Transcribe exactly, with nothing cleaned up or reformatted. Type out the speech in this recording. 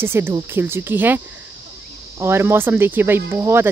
अच्छे से धूप खिल चुकी है और मौसम देखिए भाई बहुत।